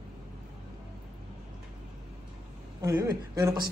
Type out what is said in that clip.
Uy, uy, meron pa si